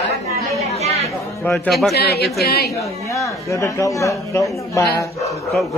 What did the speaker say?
Vâng, chào bác. Em trai, em trai. Đây là cậu đó, cậu bà, cậu.